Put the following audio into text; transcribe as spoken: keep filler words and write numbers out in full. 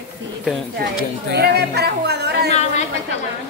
Te, te, te, te, Mírame para jugadora de voleibol.